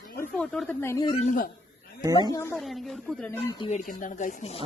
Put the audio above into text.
ഒരു ഫോട്ടോ എടുത്തിട്ടുണ്ട്, അതിന് എറിയുന്നതാ. ഞാൻ പറയുകയാണെങ്കിൽ ഒരു കുതിരനെ വീട്ടിൽ മേടിക്കുന്നതാണ് ഗൈസ് നിങ്ങൾ.